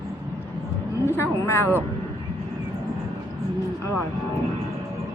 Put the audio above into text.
ไม่ใช่ของแมวหรอก อร่อย